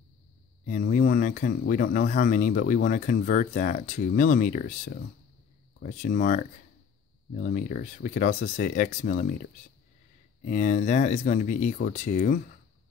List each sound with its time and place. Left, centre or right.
0.7 s speech: left
10.4 s speech: left